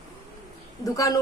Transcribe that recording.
दुकान।